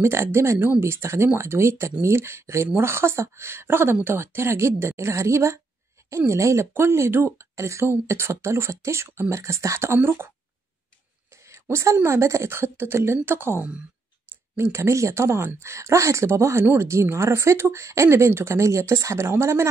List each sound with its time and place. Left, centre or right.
0.0 s speech: right
11.7 s speech: right
14.6 s speech: right